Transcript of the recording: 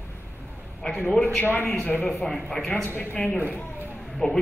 I can order Chinese over the phone. I can't speak Mandarin. But we